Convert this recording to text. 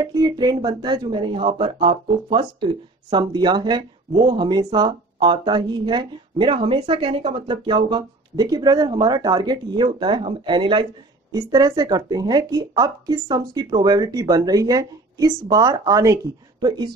ये ट्रेंड बनता है। जो मैंने यहाँ पर आपको फर्स्ट सम दिया है वो हमेशा आता ही है। मेरा हमेशा कहने का मतलब क्या होगा, देखिए ब्रदर हमारा टारगेट ये होता है, हम एनालाइज इस तरह से करते हैं कि अब किस सम्स की प्रोबेबिलिटी बन रही है इस बार आने की, तो इस